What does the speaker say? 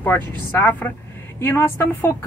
Transporte de safra, e nós estamos focando.